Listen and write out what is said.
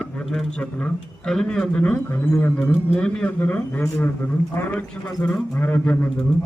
నిర్ణయం చొప్పున కలిమి అందును, కలిమి అందును, లేమి అందును, లేమి అందును, ఆరోగ్యమందును, ఆరోగ్యమందును.